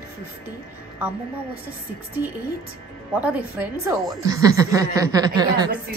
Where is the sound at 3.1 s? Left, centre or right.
Centre.